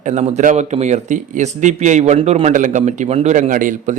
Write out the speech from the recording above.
എന്ന മുദ്രാവാക്യമുയർത്തി SDPI Wandoor മണ്ഡലം committee വണ്ടൂരങ്ങാടിയിൽ.